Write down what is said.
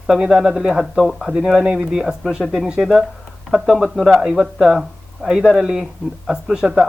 ಸಂವಿಧಾನದಲ್ಲಿ 17ನೇ ವಿಧಿ ಅಸ್ಪೃಶ್ಯತೆ ನಿಷೇಧ. 1955ರಲ್ಲಿ ಅಸ್ಪೃಶ್ಯತಾ.